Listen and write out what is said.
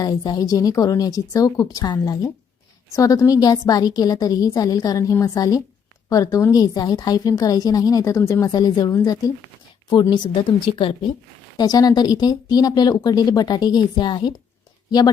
करायचं आहे, जेणेकरून याची चव खूप छान लागेल. सो आता तुम्ही गॅस बारीक केला तरीही चालेल, कारण हे मसाले परतवून घ्यायचे आहेत. हाय फ्लेम करायचे नाही, नाहीतर तुमचे मसाले जळून जातील, फोडणीसुद्धा तुमची करपेल. त्याच्यानंतर इथे 3 आपल्याला उकडलेले बटाटे घ्यायचे आहेत. या.